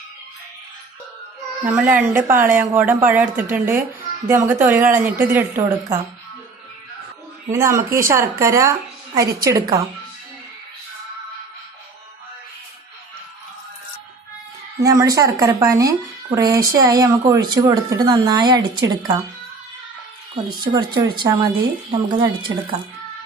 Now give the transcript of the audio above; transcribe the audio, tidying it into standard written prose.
നമ്മൾ 2 പാളയംകോടൻ പഴം എടുത്തിട്ടുണ്ട്. ഇത് നമുക്ക് തൊലി കളഞ്ഞിട്ട് ഇതിലിട്ട് കൊടുക്കാം. ഇനി നമുക്ക് ഈ ശർക്കര അരിച്ചെടുക്കാം. ഇനി നമ്മൾ ശർക്കരപ്പാനി കുറേശ്ശെയായി നമുക്ക് ഒഴിച്ച് കൊടുത്തിട്ട് നന്നായി അടിച്ചെടുക്കാം. കുറച്ച് കുറച്ച് ഒഴിച്ചാൽ മതി, നമുക്കത് അടിച്ചെടുക്കാം.